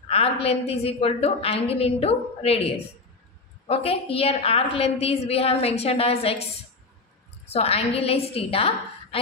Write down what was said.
Arc length is equal to angle into radius. Okay, here arc length is we have mentioned as x. So angle is theta.